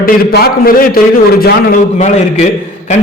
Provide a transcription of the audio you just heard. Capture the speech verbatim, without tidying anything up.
But இது பார்க்கும்போதே தெரியுது, ஒரு ஜான் அளவுக்கு மேல இருக்கு.